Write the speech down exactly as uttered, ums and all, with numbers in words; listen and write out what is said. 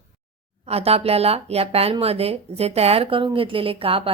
आता आपल्याला या पॅनमध्ये जे तयार करून घेतलेले काप.